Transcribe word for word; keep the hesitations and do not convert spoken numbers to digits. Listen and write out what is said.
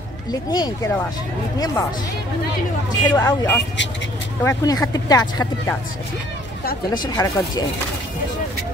الاثنين كده بعشرة، الاثنين بعشرة. دي حلوة قوي أصلا. اوعي تكوني خدت بتاعتي، خدت بتاعتي. بلاش الحركات دي. اهي.